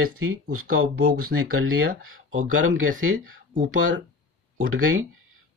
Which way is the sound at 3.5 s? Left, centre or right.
Right.